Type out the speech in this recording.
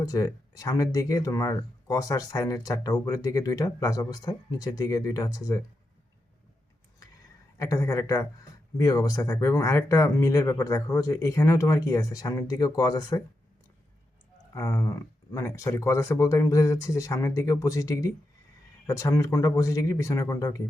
যে সামনের দিকে তোমার কস আর সাইনের চারটা, উপরের দিকে দুইটা প্লাস অবস্থায়, নিচের দিকে দুইটা হচ্ছে যে একটা থেকে আরেকটা বিয়োগ অবস্থায় থাকবে। এবং আরেকটা মিলের ব্যাপার দেখো যে এখানেও তোমার কি আছে, সামনের দিকেও কজ আছে, মানে সরি কজ আছে বলতে আমি বুঝে যাচ্ছি যে সামনের দিকেও 25 ডিগ্রি, আর সামনের কোনটা 25 ডিগ্রি, পিছনের কোনটাও কি?